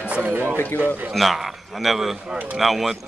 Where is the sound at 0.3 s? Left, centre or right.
Right.